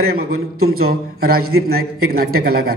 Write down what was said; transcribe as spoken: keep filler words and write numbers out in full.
मागून तुमचो राजदीप नायक, एक नाट्य कलाकार.